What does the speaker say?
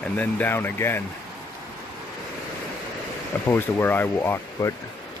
And then down again, opposed to where I walked. But